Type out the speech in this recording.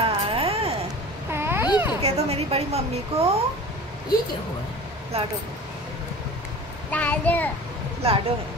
हाँ। कह दो मेरी बड़ी मम्मी को। ये क्या हुआ? लाडो। लाडो। लाडो।